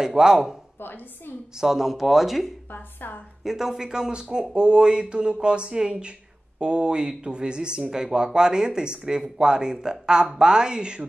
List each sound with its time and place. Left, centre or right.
0.0 s speech: centre
0.7 s a woman's voice: left
1.6 s speech: centre
2.7 s a woman's voice: left
3.4 s speech: centre